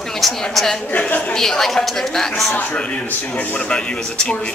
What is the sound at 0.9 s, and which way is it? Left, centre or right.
Speech, left.